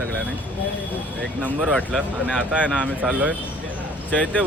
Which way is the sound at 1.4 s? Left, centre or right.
Centre.